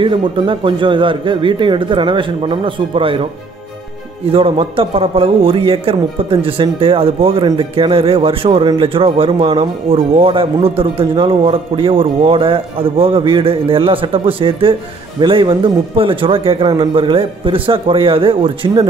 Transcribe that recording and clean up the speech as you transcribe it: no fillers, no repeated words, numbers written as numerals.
வீடு மட்டும்தான் கொஞ்சம் இதாக இருக்குது. வீட்டையும் எடுத்து ரெனோவேஷன் பண்ணோம்னா சூப்பராயிரும். இதோட மொத்த பரப்பளவு 1 ஏக்கர் 35 சென்ட்டு. அது போக 2 கிணறு, வருஷம் ஒரு 2 லட்ச ரூபா வருமானம், ஒரு ஓடை 365 நாளும் ஓடக்கூடிய ஒரு ஓடை, அது போக வீடு, இந்த எல்லா செட்டப்பும் சேர்த்து விலை வந்து 30 லட்ச ரூபா கேட்குறாங்க நண்பர்களே. பெருசாக குறையாது. ஒரு சின்ன